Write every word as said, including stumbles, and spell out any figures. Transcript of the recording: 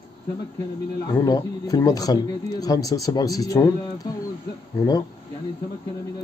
هنا في المدخل خمسة سبعة وستون هنا. يعني تمكن من.